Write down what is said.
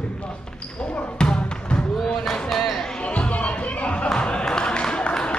おー、ナイス。